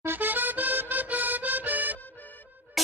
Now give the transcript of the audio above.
(no speech)